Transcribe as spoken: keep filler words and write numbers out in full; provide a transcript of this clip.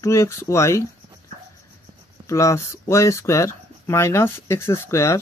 Two x y plus y square minus x square.